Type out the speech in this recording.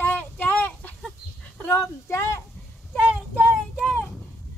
Čĕ, čĕ. Rôm čĕ. Čĕ, čĕ, čĕ.